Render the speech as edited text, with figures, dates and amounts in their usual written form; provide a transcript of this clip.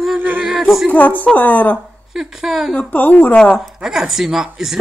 Ragazzi. Che cazzo era? Che cavolo. Ho paura. Ragazzi, ma.